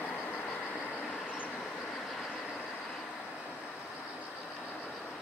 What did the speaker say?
(no speech)